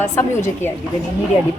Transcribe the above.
ಸಂಯೋಜಕಿಯಾಗಿದ್ದೀನಿ media.